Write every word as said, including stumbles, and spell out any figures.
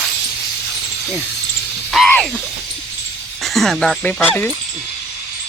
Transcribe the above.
ડાકડી ફાટી.